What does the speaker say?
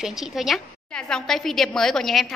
Chú anh chị thôi nhé. Là dòng cây phi điệp mới của nhà em.